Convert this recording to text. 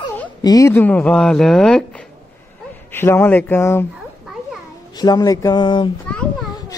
ईद मुबारक। अस्सलाम वालेकुम। अस्सलाम वालेकुम।